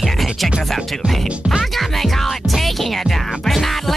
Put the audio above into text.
Yeah, check this out, too. How come they call it taking a dump and not